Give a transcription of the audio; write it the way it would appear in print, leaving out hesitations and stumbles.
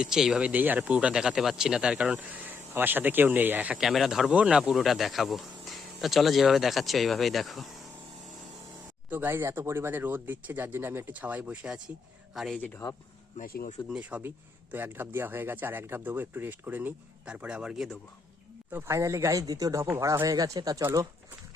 দিচ্ছে, এইভাবে দিই। আর পুরোটা দেখাতে পারছি না, তার কারণ আমার সাথে কেউ নেই, একা ক্যামেরা ধরবো না পুরোটা দেখাবো। তো চলো যেভাবে দেখাচ্ছি ওইভাবেই দেখো। তো গাইজ এত পরিমাণে রোদ দিচ্ছে, যার জন্য আমি একটু ছাওয়ায় বসে আছি। আর এই যে ঢপ ম্যাশিং ওষুধ নিয়ে সবই, তো এক ঢপ দেওয়া হয়ে গেছে, আর এক ঢপ দেবো, একটু রেস্ট করে নিই, তারপরে আবার গিয়ে দেবো। তো ফাইনালি গাইজ দ্বিতীয় ঢপও ভরা হয়ে গেছে। তা চলো।